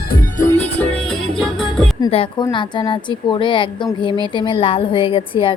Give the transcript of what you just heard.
দেখো নাচানাচি করে একদম ঘেমে টেমে লাল হয়ে গেছি আর।